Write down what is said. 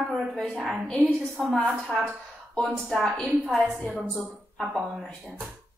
Margaret, welche ein ähnliches Format hat und da ebenfalls ihren Sub abbauen möchte.